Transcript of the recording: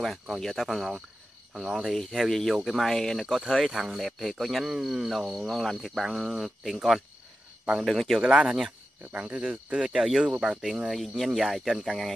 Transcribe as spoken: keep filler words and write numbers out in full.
Các bạn. Còn giờ tới phần ngọn, phần ngọn thì theo gì dù cái mai nó có thế thằng đẹp thì có nhánh đồ ngon lành thì bạn tiện con, bạn đừng có chừa cái lá nữa nha. Các bạn cứ cứ, cứ chơi dưới, các bạn tiện nhánh dài trên càng ngày.